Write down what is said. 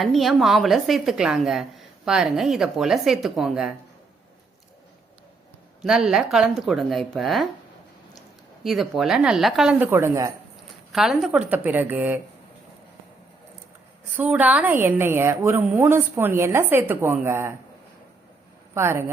தண்ணியை மாவுல சேர்த்துக்கலாங்க. பாருங்க, இதை போல சேர்த்துக்கோங்க. நல்லா கலந்து கொடுங்க. இப்ப இது போல நல்லா கலந்து கொடுங்க. கலந்து கொடுத்த பிறகு சூடான எண்ணெயை ஒரு 3 ஸ்பூன் எண்ணெய் சேர்த்துக்கோங்க. பாருங்க.